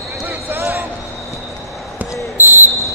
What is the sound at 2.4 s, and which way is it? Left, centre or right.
Basketball bounce, right.